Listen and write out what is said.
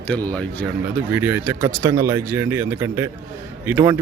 అయితే లైక్ చేయండి లేదు. వీడియో అయితే ఖచ్చితంగా లైక్ చేయండి, ఎందుకంటే ఇటువంటి.